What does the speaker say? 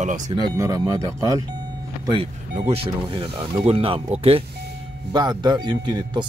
خلاص هناك نرى ماذا قال. طيب نقول شنو هنا الآن؟ نقول نعم، okay. بعد ده يمكن يتصل.